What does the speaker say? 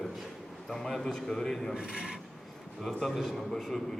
Там моя точка зрения достаточно большой.